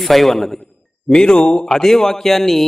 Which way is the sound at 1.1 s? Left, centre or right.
Centre.